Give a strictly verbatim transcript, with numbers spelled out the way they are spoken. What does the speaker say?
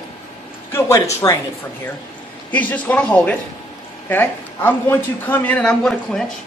Good way to train it from here. He's just gonna hold it, okay? I'm going to come in and I'm gonna clinch.